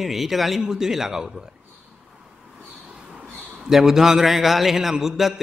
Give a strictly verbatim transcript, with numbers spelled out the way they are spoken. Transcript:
නෙමෙයි. ඊට කලින් බුදු වෙලා කවුරු හරි. දැන් බුදුහාමුදුරන්ගේ කාලේ එහෙනම් බුද්ධත්වයට.